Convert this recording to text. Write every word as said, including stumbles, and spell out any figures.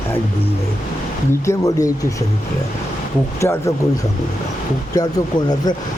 And being. गीतेमध्ये ते सांगितलं आहे. फुकटाचं कोणी सांगू नका, फुकटाचं कोणाचं.